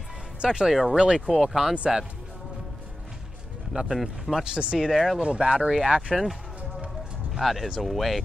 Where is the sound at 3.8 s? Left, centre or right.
Centre.